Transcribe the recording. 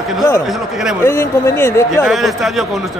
Claro, eso es lo que queremos. Es inconveniente, claro. Llenar el estadio con nuestro